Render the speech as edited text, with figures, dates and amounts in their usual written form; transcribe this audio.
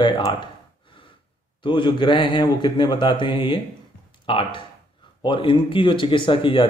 8। तो जो ग्रह हैं वो कितने बताते हैं ये? 8। और इनकी जो चिकित्सा की जाती